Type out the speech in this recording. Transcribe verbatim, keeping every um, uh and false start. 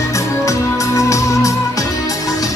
(no speech)